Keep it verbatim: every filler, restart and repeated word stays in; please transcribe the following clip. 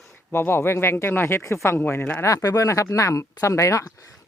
เว้าๆแวงๆจังหน่อยเฮ็ดคือฟังหวยนี่แหละนะไปเบิ่งนะครับน้ำซ้ำใดเนาะ